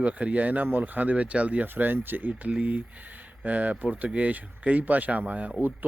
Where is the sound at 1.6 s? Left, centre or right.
Right.